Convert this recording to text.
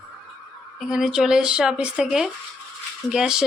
এখানে চলে এসছে অফিস থেকে, গ্যাস।